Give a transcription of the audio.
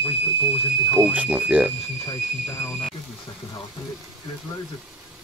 Portsmouth, yeah. Chasing down. In the second half. There's loads of.